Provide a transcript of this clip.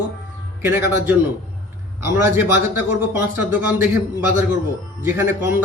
কেনাকাটার জন্য। আমরা যে বাজারটা করব, 5টা দোকান দেখে বাজার করব, যেখানে কম।